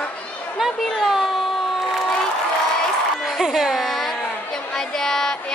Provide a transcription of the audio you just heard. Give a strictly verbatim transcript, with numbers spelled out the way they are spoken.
Nabila. Hai guys semuanya yang ada.